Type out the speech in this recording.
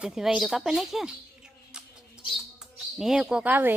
તેથી વાયરો કાપી નાખ્યા ને એ કોક આવે.